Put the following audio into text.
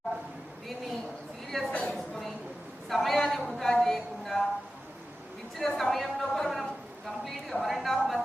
దీన్ని సీరియస్గా తీసుకొని సమయాన్ని వృధా చేయకుండా ఇచ్చిన సమయం లోపల మనం కంప్లీట్గా 1.5 మంత్.